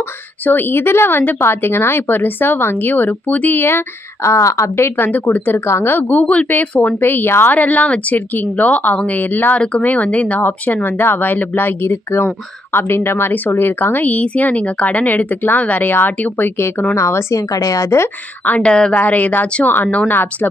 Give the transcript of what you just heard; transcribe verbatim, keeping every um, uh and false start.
So இதில் வந்து பார்த்திங்கன்னா இப்போ ரிசர்வ் வங்கி ஒரு புதிய அப்டேட் வந்து கொடுத்துருக்காங்க. கூகுள் பே, ஃபோன்பே யாரெல்லாம் வச்சுருக்கீங்களோ அவங்க எல்லாருக்குமே வந்து இந்த ஆப்ஷன் வந்து அவைலபிளாக இருக்கும் அப்படின்ற மாதிரி சொல்லியிருக்காங்க. ஈஸியாக நீங்கள் கடன் எடுத்துக்கலாம், வேறு யார்ட்டையும் போய் கேட்கணுன்னு அவசியம் கிடையாது. அண்டு வேறு ஏதாச்சும் அன்னோன் ஆப்ஸில்.